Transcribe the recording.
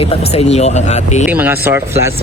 Kita ko sa inyo ang ating mga surplus.